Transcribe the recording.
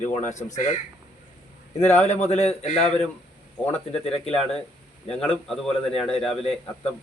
തിരുവോണാശംസകൾ. ഇന്ന് രാവിലെ മുതൽ എല്ലാവരും ഓണത്തിന്റെ തിരക്കിലാണ്. ഞങ്ങളും അതുപോലെ തന്നെയാണ്. രാവിലെ അത്തം